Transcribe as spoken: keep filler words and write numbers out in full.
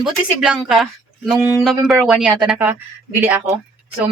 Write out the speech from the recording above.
Buti si Blanca, nung November one yata nakabili ako. So,